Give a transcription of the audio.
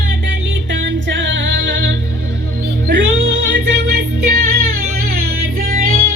दलितांच्या रोज वस्त्या.